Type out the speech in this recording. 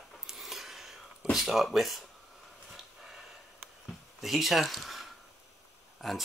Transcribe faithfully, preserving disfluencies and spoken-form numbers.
We'll start with the heater and